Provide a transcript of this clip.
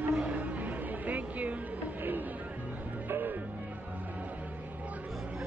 Thank you.